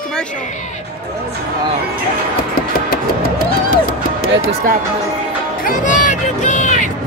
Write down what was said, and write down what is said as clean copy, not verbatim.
Commercial. We have to stop. Come on, you guys!